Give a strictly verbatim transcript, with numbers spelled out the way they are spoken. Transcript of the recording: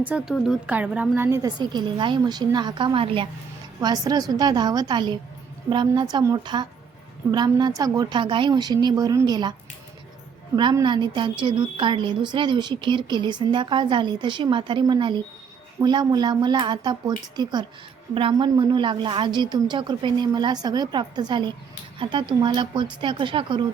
तू दूध काढ. ब्राह्मणाने तसे केले. गाई म्हशींना हाका मारल्या. वासरंसुद्धा धावत आले. ब्राह्मणाचा मोठा ब्राह्मणाचा गोठा गाई म्हशींनी भरून गेला. ब्राह्मणाने त्यांचे दूध काढले. दुसऱ्या दिवशी खीर केली. संध्याकाळ झाली तशी म्हातारी म्हणाली, मुला मुला, मला आता पोचती कर. ब्राह्मण म्हणू लागला, आजी, तुमच्या कृपेने मला सगळे प्राप्त झाले. आता तुम्हाला पोचत्या कशा करू?